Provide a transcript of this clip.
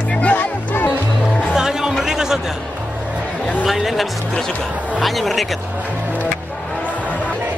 Kita hanya mau merdeka saja. Yang lain-lain kami tidak suka. Hanya merdeka.